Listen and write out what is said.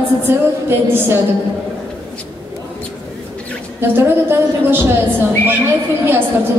12,5. На второй татами приглашается Мамаев Илья, спортивный.